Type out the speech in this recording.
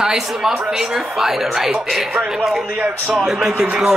Tyson, my favorite fighter right there. Very well on the outside. Look at the